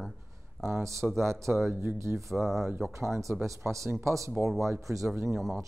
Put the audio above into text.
So that you give your clients the best pricing possible while preserving your margin.